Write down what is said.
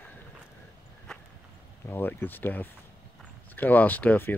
All that good stuff. It's got a lot of stuff, you